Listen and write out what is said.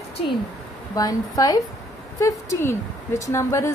15. 1 5 15. Which number is